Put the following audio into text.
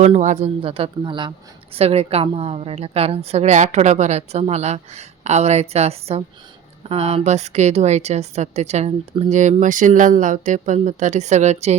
2 वाजून जातात मला सगळे कामं आवरायला, कारण सगळे आठवडाभराचं मला आवरायचं असतं. बसके धुवायचे असतात, त्याच्यानंतर म्हणजे मशीनला लावते, पण मग तरी सगळं चेंज.